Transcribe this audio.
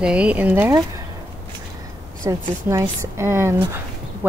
In there, since it's nice and wet.